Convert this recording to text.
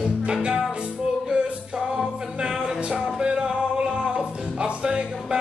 I got a smoker's cough, and now to top it all off, I think about.